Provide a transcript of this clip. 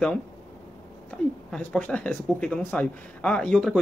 Então, tá aí. A resposta é essa, por que que eu não saio? Ah, e outra coisa.